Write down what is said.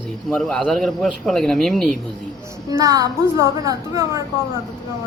তোমার আধার কার্ড প্রকাশ করা লাগে না, আমি এমনিই বুঝি। না, বুঝলে হবে না, তুমি আমার কম না তো, তুমি আমার।